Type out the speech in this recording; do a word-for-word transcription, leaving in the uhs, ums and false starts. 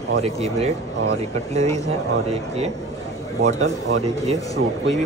और एक ये ब्रेड और एक कटलरीज है और एक ये बॉटल और एक ये फ्रूट, कोई भी।